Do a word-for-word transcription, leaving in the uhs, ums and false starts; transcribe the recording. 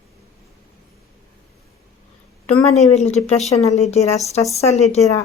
ತುಂಬ ನೀವಿಲ್ಲಿ ಡಿಪ್ರೆಷನಲ್ಲಿದ್ದೀರಾ, ಸ್ಟ್ರೆಸ್ಸಲ್ಲಿದ್ದೀರಾ.